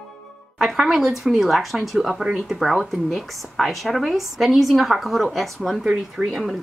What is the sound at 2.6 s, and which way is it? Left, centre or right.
A woman's voice, centre.